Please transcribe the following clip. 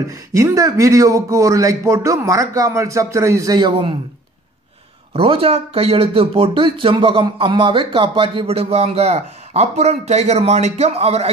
இந்த வீடியோவுக்கு ஒரு லைக் போட்டு மறக்காமல் சப்ஸ்கிரைப் செய்யவும். ரோஜா கையெழுத்து போட்டு செண்பகம் அம்மாவை காப்பாற்றி விடுவாங்க. அப்புறம் டைகர் மாணிக்கம் அவர்.